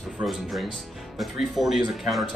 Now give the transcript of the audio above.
For frozen drinks. The 340 is a countertop.